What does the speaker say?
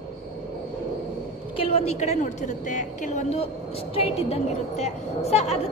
ಕೆಲವೊಂದು ಈ ಕಡೆ ನೋಡ್ತಿರುತ್ತೆ, ಕೆಲವೊಂದು ಸ್ಟ್ರೈಟ್ ಇದ್ದಂಗೆ ಇರುತ್ತೆ. ಸೊ ಅದು.